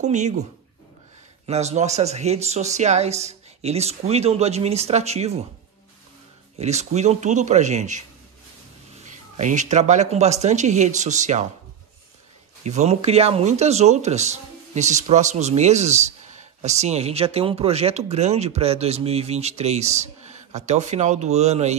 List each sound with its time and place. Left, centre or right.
0.0 s speech: right
6.6 s speech: centre
9.4 s speech: right
12.6 s speech: centre